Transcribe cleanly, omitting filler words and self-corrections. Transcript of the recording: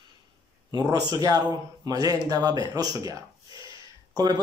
Un rosso chiaro, magenta, vabbè, rosso chiaro. Come